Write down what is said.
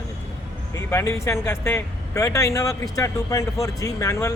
ఈ బండి విషయానికి వస్తే Toyota Innova Crysta 2.4 G manual.